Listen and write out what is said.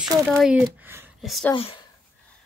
Showed all you the stuff.